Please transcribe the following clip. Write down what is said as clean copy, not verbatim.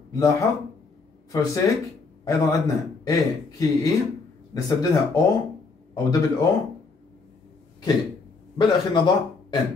لاحظ forsake أيضا عندنا A K E نستبدلها O أو double O K، بالاخير نضع N.